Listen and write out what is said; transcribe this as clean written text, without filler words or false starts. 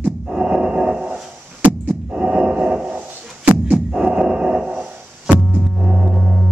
(no speech)